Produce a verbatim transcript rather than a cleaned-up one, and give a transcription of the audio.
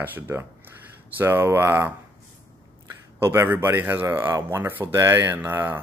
I should do. So, uh, hope everybody has a, a wonderful day, and uh,